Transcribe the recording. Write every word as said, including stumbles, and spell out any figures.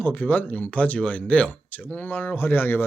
호피반 윤파지화인데요. 정말 화려하게.